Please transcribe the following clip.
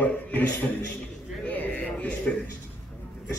It is finished. It's finished.